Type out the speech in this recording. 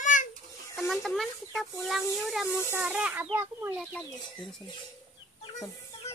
Teman-teman, kita pulang yuk, udah mau sore. Abi, aku mau lihat lagi. Sini, sana. Sana.